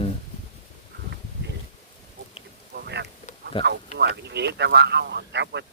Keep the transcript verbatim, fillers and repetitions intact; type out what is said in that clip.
ม บ่แม่นมันเข้างวดอีหลีแต่ว่าเฮาจับบ่